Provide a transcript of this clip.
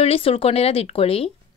ಈರುಳ್ಳಿ ಸುಳ್ಕೊಂಡಿರೋದು ಇಟ್ಕೊಳ್ಳಿ.